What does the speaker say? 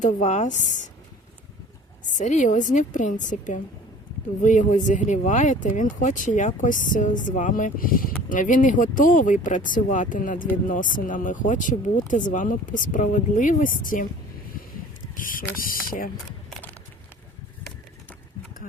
До вас серйозні, в принципі. Ви його зігріваєте, він хоче якось з вами, він і готовий працювати над відносинами, хоче бути з вами по справедливості. Що ще?